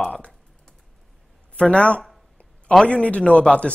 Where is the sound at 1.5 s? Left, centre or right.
Left.